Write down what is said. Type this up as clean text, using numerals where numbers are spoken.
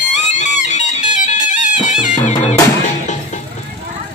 (no speech)